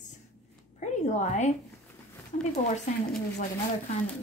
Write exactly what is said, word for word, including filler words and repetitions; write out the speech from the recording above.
Pretty light. Some people were saying that this is like another kind that